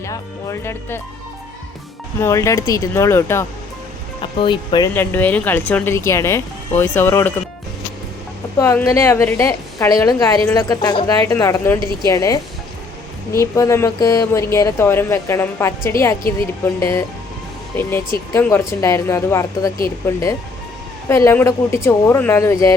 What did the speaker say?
മോളുടെ അടുത്ത് ഇരുന്നോളൂ കേട്ടോ. അപ്പോൾ ഇപ്പോഴും രണ്ടുപേരും കളിച്ചുകൊണ്ടിരിക്കുകയാണ്, വോയിസ് ഓവർ കൊടുക്കുന്നു. അപ്പോൾ അങ്ങനെ അവരുടെ കളികളും കാര്യങ്ങളൊക്കെ തകൃതായിട്ട് നടന്നുകൊണ്ടിരിക്കുകയാണ്. ഇനിയിപ്പോൾ നമുക്ക് മുരിങ്ങയില തോരൻ വെക്കണം, പച്ചടി ആക്കിയത് ഇരിപ്പുണ്ട്, പിന്നെ ചിക്കൻ കുറച്ചുണ്ടായിരുന്നു, അത് വറുത്തതൊക്കെ ഇരിപ്പുണ്ട്. അപ്പോൾ എല്ലാം കൂടെ കൂട്ടി ചോറുണ്ണാന്ന് വിചാരിച്ചു.